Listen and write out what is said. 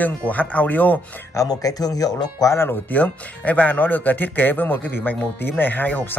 Của H Audio, một cái thương hiệu nó quá là nổi tiếng. Và nó được thiết kế với một cái vỉ mạch màu tím này, hai cái hộp.